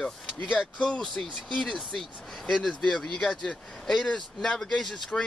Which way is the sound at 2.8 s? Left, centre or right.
Centre.